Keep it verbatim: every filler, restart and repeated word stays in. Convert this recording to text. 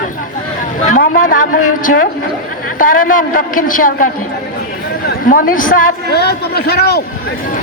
মোহাম্মদ আবু ইউসুফ, তেরো নং দক্ষিণ শিয়ালকাঠি। মনির সাদ। তোমরা সরাও।